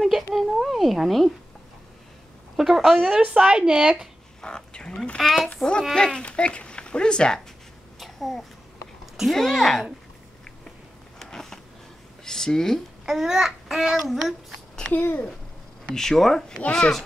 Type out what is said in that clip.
Getting in the way, honey. Look over on the other side, Nick. Well, look, Nick, Nick, what is that? Yeah. See? And looks too. You sure? Yeah. It says